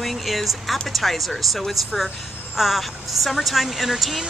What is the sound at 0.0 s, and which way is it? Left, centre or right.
A woman's voice, centre.